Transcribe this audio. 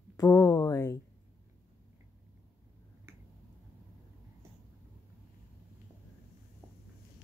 Boy.